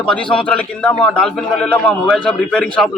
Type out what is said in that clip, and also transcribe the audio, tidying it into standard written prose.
10 సంవత్సరాల కింద మా డాల్ఫిన్ గల్లీలో మా mobile shop repairing shop.